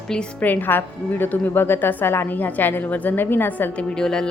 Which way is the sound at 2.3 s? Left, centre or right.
Left.